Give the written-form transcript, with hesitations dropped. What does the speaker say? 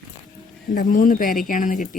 3 പേരയ്ക്കാണെന്ന് കിട്ടി.